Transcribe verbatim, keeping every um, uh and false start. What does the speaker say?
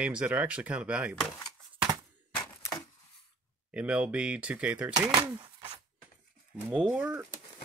Games that are actually kind of valuable. M L B two K thirteen. More.